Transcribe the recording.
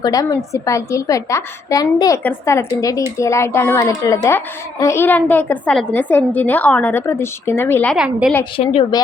മുനിസിപ്പാലിറ്റിയിൽപ്പെട്ട 2 acre സ്ഥലത്തിന്റെ detail ആയിട്ടാണ് വന്നിട്ടുള്ളത്. ഈ 2 ഏക്കർ സ്ഥലത്തിന് സെൻറ്റിന് ഓണർ പ്രതീക്ഷിക്കുന്ന വില 2 ലക്ഷം രൂപ.